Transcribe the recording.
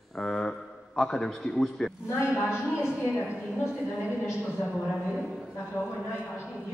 Akademski uspjeh. Najvažnije slijed aktivnosti, da ne bi nešto zaboravili. Dakle, ovo je najvažniji dio.